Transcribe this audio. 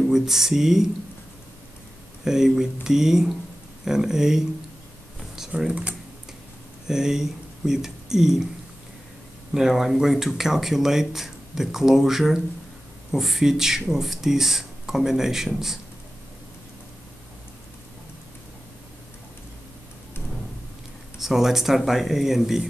With C, A with D, and A with E. Now I'm going to calculate the closure of each of these combinations. So let's start by A and B.